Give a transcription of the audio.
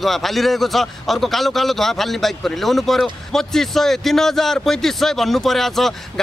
धुवाँ फालिरहेको छ, अर्को कालो कालो धुवाँ फाल्ने बाइक पनि ल्याउनु पर्यो। 2500, 3000, 3500 भन्नु परेको छ।